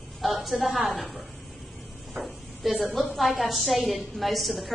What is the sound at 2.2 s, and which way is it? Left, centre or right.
A woman's voice, centre.